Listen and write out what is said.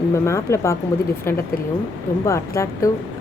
நம்ம மேப்பில் பார்க்கும்போது டிஃப்ரெண்ட்டாக தெரியும். ரொம்ப அட்ராக்டிவ்.